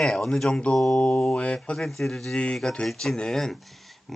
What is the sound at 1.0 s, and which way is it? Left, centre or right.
Speech, left.